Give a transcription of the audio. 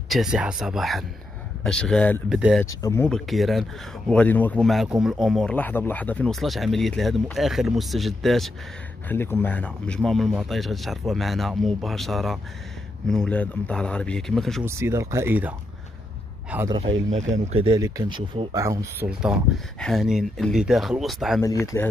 9 صباحا، اشغال بدات مبكرا، وغادي نواكبوا معكم الأمور لحظة بلحظة فين وصلت عملية الهدم واخر المستجدات. خليكم معنا، مجموعة من المعطيات غادي تعرفوها معنا مباشرة من ولاد مطار الغربية. كما كنشوفوا السيدة القائده حاضره في المكان، وكذلك كنشوفوا عون السلطة حنين اللي داخل وسط عملية الهدم.